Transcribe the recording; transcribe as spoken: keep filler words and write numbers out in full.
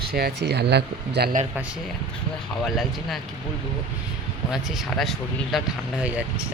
বসে আছি জানলা জানলার পাশে, এত সুন্দর হাওয়া লাগছে না কি বলবো, মনে হচ্ছে সারা শরীরটা ঠান্ডা হয়ে যাচ্ছে।